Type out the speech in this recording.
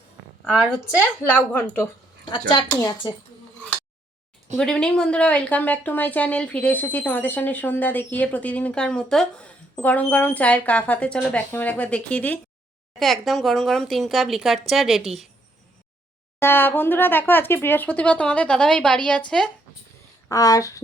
আর হচ্ছে লাউ ঘন্ট আর চাটনি আছে। গুড ইভিনিং বন্ধুরা, welcome back to my channel. ফিরে এসেছি তোমাদের সামনে সন্ধ্যা দেখিয়ে প্রতিদিনকার মতো গরম গরম চায়ের কাপ হাতে। চলো ব্যাক ক্যামেরা একবার দেখিয়ে দিই। একদম গরম গরম 3 কাপ লিকার চা রেডি। তা বন্ধুরা দেখো, আজকে বৃহস্পতিবার, তোমাদের দাদাভাই বাড়ি আছে আর।